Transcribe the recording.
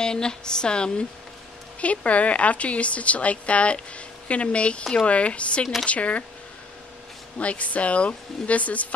Some paper, after you stitch it like that, you're going to make your signature like so. This is